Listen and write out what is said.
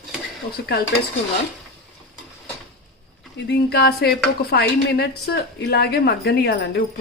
ఒకసారి కలిపేసుకుందాం. ఇది ఇంకా సేపు ఒక 5 మినిట్స్ ఇలాగే మగ్గనియాలండి. ఉప్పు.